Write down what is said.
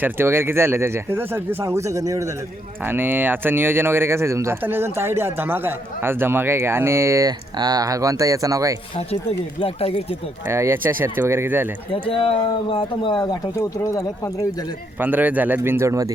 शर्ती वगैरे किती झाल्या त्याच्या? त्याच्यासाठी सांगू शकत नाही, एवढं झालं. आणि आजचं नियोजन वगैरे कसं आहे तुमचं? आता नियोजन टाईट आहे, आज धमाका आहे. आज धमाका आहे का? आणि हा कोणता, याचं नाव काय? हा चेतक आहे, ब्लॅक टायगर चेतक. याच्या शर्ती वगैरे किती झाल्या? याच्या आता घाटाच्या उतरवलं झाल्यात, 15-20 झाल्यात. 15-20 झाल्यात बिनजोडमध्ये.